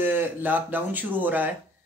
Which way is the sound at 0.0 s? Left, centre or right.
Right.